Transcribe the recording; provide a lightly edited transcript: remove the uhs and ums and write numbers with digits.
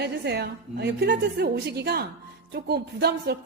해주세요. 필라테스 오시기가 조금 부담스럽.